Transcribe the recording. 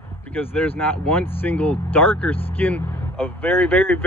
Because there's not one single darker skin of very, very,